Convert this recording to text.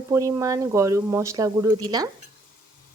পরিমাণ গরম মশলা গুঁড়ো দিলাম।